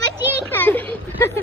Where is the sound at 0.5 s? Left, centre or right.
Centre.